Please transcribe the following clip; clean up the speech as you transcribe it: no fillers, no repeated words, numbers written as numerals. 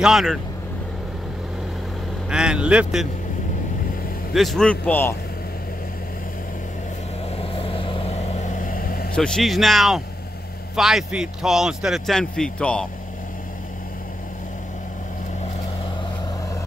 And lifted this root ball. So she's now 5 feet tall instead of 10 feet tall.